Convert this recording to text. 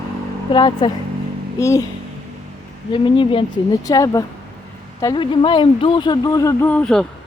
Pracach i że мені więcej nie trzeba. Ta ludzie mają dużo, dużo, dużo.